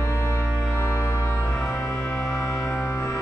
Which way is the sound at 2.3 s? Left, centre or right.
Left.